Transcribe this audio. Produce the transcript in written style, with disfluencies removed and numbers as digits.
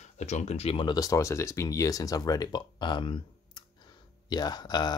A Drunken Dream, Another Story says it's been years since I've read it, but yeah.